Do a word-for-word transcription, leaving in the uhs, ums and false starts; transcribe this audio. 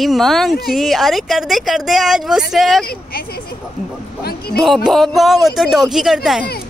Monkey, अरे कर दे कर दे आज वो स्टेप। भो भो भो, वो तो डॉगी करता है।